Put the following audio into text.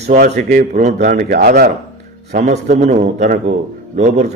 విశ్వాసికి పునరుద్ధానానికి ఆధారం. సమస్తమును తనకు లోబరుచు.